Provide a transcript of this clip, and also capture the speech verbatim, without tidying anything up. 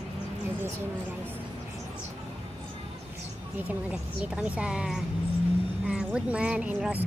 L B C mga guys. Dito mga guys. Dito kami sa uh, Woodman and Ross.